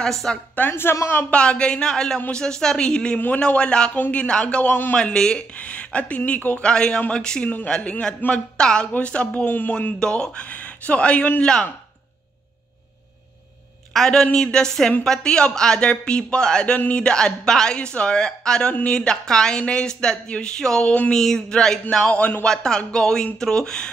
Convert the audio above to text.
Nasaktan sa mga bagay na alam mo sa sarili mo na wala akong ginagawang mali at hindi ko kaya magsinungaling at magtago sa buong mundo. So, ayun lang. I don't need the sympathy of other people. I don't need the advice or I don't need the kindness that you show me right now on what I'm going through.